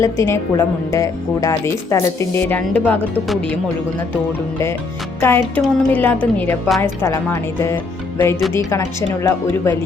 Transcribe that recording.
സ്ഥലത്തിന് കുളമുണ്ട്. കൂടാതെ സ്ഥലത്തിന്റെ രണ്ട് ഭാഗത്തു കൂടിയും ഒഴുകുന്ന തോടുണ്ട്. കയറ്റമൊന്നുമില്ലാത്ത നിരപ്പായ സ്ഥലമാണിത്. വൈദ്യുതി കണക്ഷനുള്ള ഒരു വലിയ.